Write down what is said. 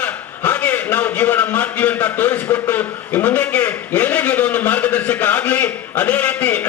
ಹಾಗೆ ನಾವು ಜೀವನ ಮಾಡ್ತೀವಿ ಅಂತ ತೋರಿಸಿಕೊಟ್ಟು ಮುಂದಕ್ಕೆ ಎಲ್ರಿಗೂ ಇದೊಂದು ಮಾರ್ಗದರ್ಶಕ ಆಗ್ಲಿ. ಅದೇ ರೀತಿ.